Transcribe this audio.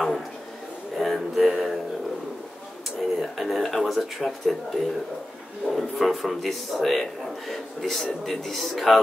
And I was attracted from this color.